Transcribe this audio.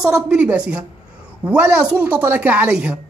بلباسها ولا سلطة لك عليها.